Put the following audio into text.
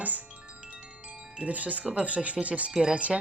Gdy wszystko we wszechświecie wspiera cię,